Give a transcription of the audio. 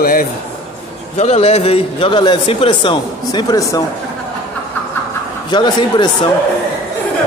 Leve. Joga leve aí, joga leve, sem pressão, sem pressão. Joga sem pressão.